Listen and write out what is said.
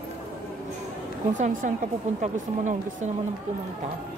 Kung saan saan ka pupunta, gusto naman ng pumunta.